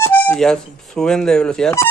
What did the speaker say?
Y ya suben de velocidad.